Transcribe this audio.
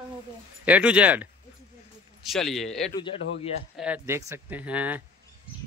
A to Z। चलिए A to Z हो गया है, देख सकते हैं।